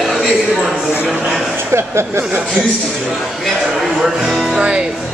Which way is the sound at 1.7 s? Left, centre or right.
Right.